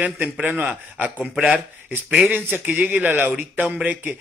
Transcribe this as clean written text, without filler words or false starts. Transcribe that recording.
Temprano a comprar, espérense a que llegue la Laurita, hombre, que.